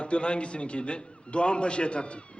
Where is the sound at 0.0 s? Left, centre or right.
Left.